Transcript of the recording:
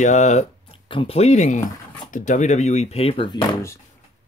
Completing the WWE pay-per-views.